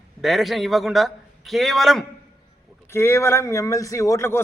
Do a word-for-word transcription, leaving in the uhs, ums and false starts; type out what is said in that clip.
Direction ఇవ్వకుండా కేవలం కేవలం ఎమ్మెల్సీ ఓట్ల కోసం.